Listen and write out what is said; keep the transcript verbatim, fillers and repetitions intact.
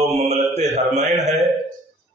ममलकत हरमैन है।